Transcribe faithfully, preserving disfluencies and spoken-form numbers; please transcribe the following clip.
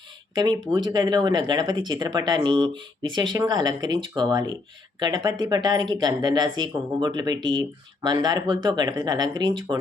ఇక మీ పూజ గదిలో ఉన్న గణపతి చిత్రపటాన్ని విశేషంగా అలంకరించుకోవాలి. గణపతి పటానికి గంధం రాసి కుంకుమ బొట్లు పెట్టి మందార పూలతో గణపతిని అలంకరించుకోండి.